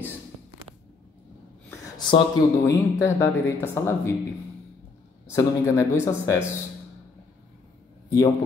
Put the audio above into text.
Só que o do Inter dá direito à sala VIP. Se eu não me engano, é dois acessos. E é um